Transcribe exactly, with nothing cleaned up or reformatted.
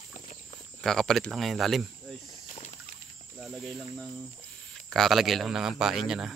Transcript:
Kakapalit lang ngayon lalim. Guys, lalagay lang ng Kakalagay lang ng pain niya na.